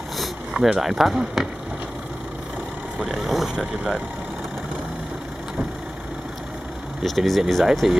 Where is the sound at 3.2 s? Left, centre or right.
Centre.